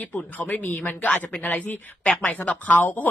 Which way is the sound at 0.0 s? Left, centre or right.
Left.